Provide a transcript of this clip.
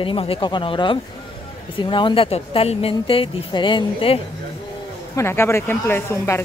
Venimos de Coconut Grove, es decir, una onda totalmente diferente. Bueno, acá por ejemplo es un bar.